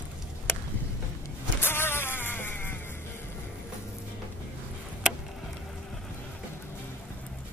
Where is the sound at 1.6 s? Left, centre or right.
Left.